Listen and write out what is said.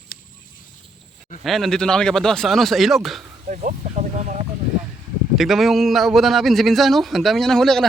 Ayan, nandito na kami kapadwa sa ano, sa ilog. Tignan mo yung naabutan natin si Pinsan, no? Ang dami niya nahuli.